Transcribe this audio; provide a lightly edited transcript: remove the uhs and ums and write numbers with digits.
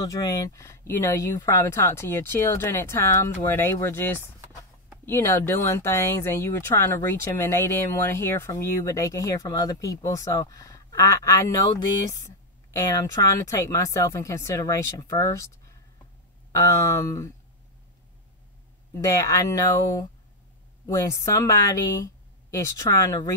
Children, you know, you probably talked to your children at times where they were just, you know, doing things and you were trying to reach them and they didn't want to hear from you, but they can hear from other people. So I know this, and I'm trying to take myself in consideration first. That I know when somebody is trying to reach